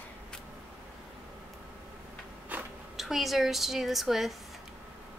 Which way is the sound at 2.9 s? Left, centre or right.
Centre.